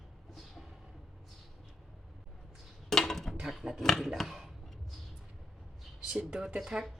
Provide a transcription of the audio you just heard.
ঢাকনা দিয়ে দিলাম, সিদ্ধ হতে থাক।